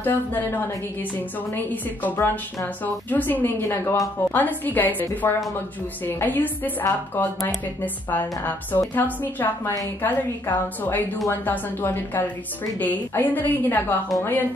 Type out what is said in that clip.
12 na rin ako nagigising. So, naiisip ko, brunch na. So, juicing na yung ginagawa ko. Honestly, guys, before ako mag-juicing, I use this app called MyFitnessPal na app. So, it helps me track my calorie count. So, I do 1,200 calories per day. Ayun talaga yung ginagawa ko. Ngayon,